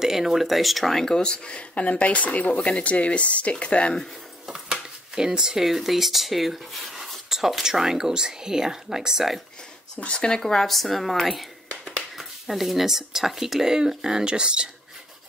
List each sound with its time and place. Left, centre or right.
0.0 s speech: centre
1.2 s speech: left
4.5 s speech: centre
10.0 s speech: centre
10.4 s speech: centre; by 14.7 s right